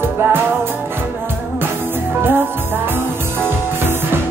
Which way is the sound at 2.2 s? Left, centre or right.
Right.